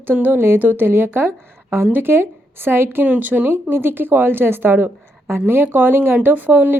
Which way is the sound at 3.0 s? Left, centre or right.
Right.